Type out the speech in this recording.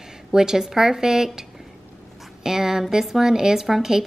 which is perfect. And this one is from KP.